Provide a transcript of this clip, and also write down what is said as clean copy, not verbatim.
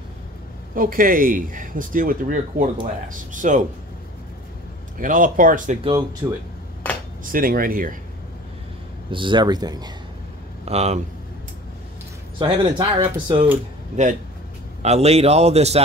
Okay, let's deal with the rear quarter glass. So I got all the parts that go to it sitting right here. This is everything. So I have an entire episode that I laid all of this out.